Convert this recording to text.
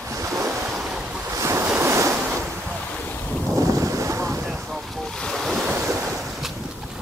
Hold on this, I'll pull the rest.